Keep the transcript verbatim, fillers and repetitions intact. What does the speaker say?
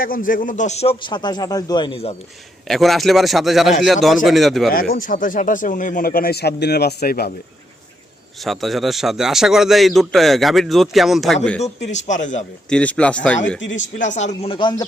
এখন যে কোনো দর্শক সাতাশ আঠাশ দোয়াই নিয়ে যাবে। এখন আসলে পারে সাতাশ আঠাশ লিটার দহন করে নিয়ে যেতে পারবে। এখন সাতাশ আঠাশে উনি মনে করেন এই সাত দিনের বাচ্চাই পাবে। সাতাশ আঠাশ সাত দিন। আশা করা যায় এই দুধটা, গাভীর দুধ কেমন থাকবে? গাভীর দুধ তিরিশ পারে যাবে। তিরিশ প্লাস থাকবে। আমি তিরিশ প্লাস। আর মনে করেন যে।